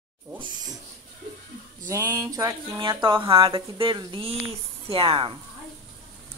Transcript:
Oxi. Gente, olha aqui minha torrada, que delícia!